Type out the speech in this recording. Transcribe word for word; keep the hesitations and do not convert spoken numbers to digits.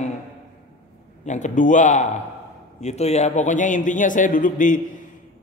Yang kedua gitu ya. Pokoknya intinya saya duduk di.